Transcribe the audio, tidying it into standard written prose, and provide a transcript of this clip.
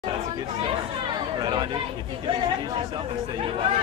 That's a good start. Right on, dude. If you can introduce yourself and say you're watching.